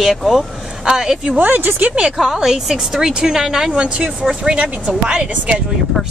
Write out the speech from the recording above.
Vehicle. If you would, just give me a call, 863-299-1243, and I'd be delighted to schedule your personal.